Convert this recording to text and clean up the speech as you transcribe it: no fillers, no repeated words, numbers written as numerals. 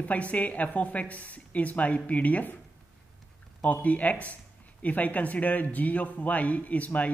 If I say f of x is my PDF of the x, if I consider g of y is my